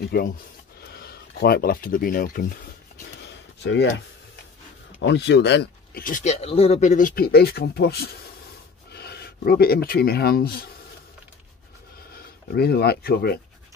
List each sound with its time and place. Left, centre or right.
0.1 s speech: left
3.3 s a sound: left
5.0 s speech: left
12.5 s speech: left